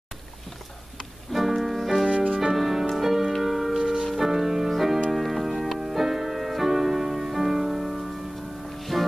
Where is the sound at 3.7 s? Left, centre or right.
Right.